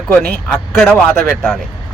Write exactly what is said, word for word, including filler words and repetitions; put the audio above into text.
కొని అక్కడ వాత పెట్టాలి.